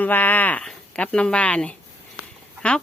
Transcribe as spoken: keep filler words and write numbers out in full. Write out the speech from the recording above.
ว้ากับน้ำว้านี่ เฮา